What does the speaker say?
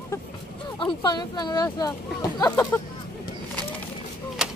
Ang pangit ng lasa.